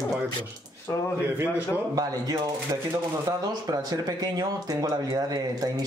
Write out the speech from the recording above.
Impactos. Solo dos ¿Y defiendes con? Vale, yo defiendo con dos dados, pero al ser pequeño tengo la habilidad de Tiny.